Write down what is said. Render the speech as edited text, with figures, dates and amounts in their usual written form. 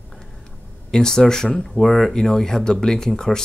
insertion where you have the blinking cursor.